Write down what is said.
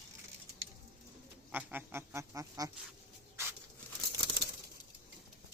আয়, আয়, আয়, আয়, আয়, আয়।